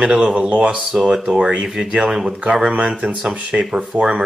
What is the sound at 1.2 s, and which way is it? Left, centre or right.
Speech, right.